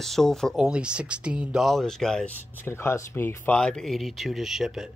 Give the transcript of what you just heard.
Sold for only $16, guys. It's going to cost me $5.82 to ship it.